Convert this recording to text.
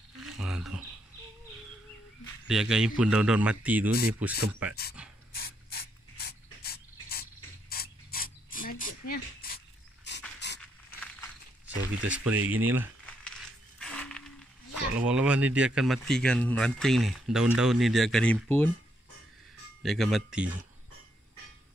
Ha, tu. Dia akan himpun daun-daun mati tu, dia himpun setempat. Bagusnya. So kita spray gini lah. Sebab lama-lama ni dia akan matikan ranting ni. Daun-daun ni dia akan himpun, dia akan mati.